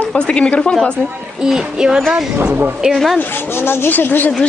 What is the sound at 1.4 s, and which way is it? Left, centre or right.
Music, centre.